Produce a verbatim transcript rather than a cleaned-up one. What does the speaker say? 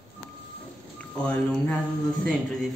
O alumnado do centro.